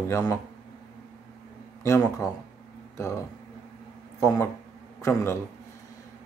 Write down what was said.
Yamacraw, the former criminal.